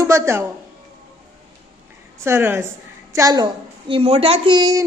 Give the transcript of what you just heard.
બતાવો. સરસ. ચાલો, એ મોઢાથી.